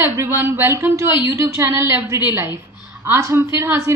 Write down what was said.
Everyone, welcome to our YouTube channel Everyday Life. आज हम फिर हाजिर